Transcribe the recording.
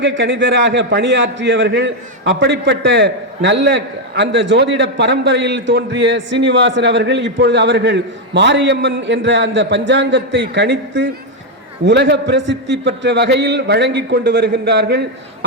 கணிதராக பணியாற்றியவர்கள். அப்படிப்பட்ட நல்ல அந்த ஜோதிட பரம்பரையில் தோன்றிய சீனிவாசன் அவர்கள் இப்பொழுது அவர்கள் மாரியம்மன் என்ற அந்த பஞ்சாங்கத்தை கணித்து உலக பிரசித்தி பெற்ற வகையில் வழங்கி கொண்டு வருகின்றார்கள்.